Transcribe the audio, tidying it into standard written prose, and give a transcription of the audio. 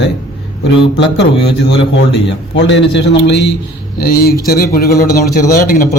ഒരു പ്ലക്കർ ഉപയോഗിച്ച് ഇതുപോലെ ഹോൾഡ് ചെയ്യാം. ഹോൾഡ് ചെയ്തതിന് ശേഷം നമ്മൾ ഈ ചെറിയ കുഴികളിലോട്ട് നമ്മൾ ചെറുതായിട്ട് ഇങ്ങനെ.